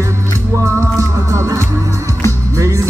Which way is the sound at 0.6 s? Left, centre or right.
Right.